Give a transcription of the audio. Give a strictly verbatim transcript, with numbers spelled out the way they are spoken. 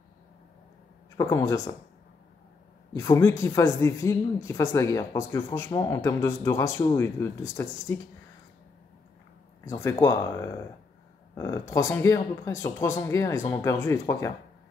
Je sais pas comment dire ça. Il faut mieux qu'ils fassent des films qu'ils fassent la guerre. Parce que franchement, en termes de, de ratio et de, de statistiques, ils ont fait quoi euh, euh, trois cents guerres à peu près. Sur trois cents guerres, ils en ont perdu les trois quarts.